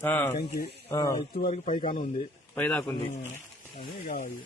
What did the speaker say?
కంకి ఎత్తు వరకు పై కాను ఉంది. పైదాకుంది. అని కావాలి.